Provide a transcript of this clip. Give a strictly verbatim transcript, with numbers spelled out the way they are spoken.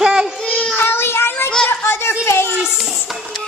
Okay. Ellie, I like your other face.